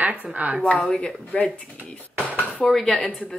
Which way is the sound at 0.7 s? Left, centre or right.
Centre.